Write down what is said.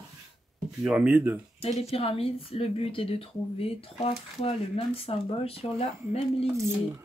Pyramide. Et les pyramides, le but est de trouver 3 fois le même symbole sur la même lignée.